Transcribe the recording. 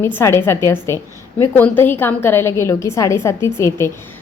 साडेसाती असते. मी कोणतंही काम करायला गेलो की साडेसातीच येते.